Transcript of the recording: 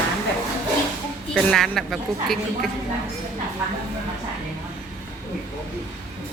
เป็นร้านแบบกุ๊กกิ๊กกุ๊กกิ๊ก